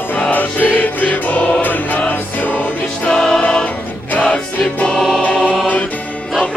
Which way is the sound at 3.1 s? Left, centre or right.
Centre.